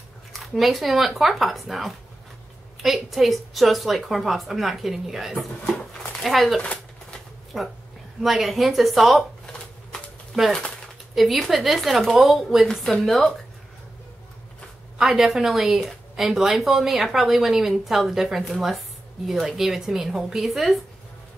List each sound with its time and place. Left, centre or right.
0.3 s a woman's voice: centre
6.6 s shuffling cards: left
7.5 s a woman's voice: centre
10.5 s a sound: centre
11.1 s a woman's voice: centre
15.0 s a woman's voice: centre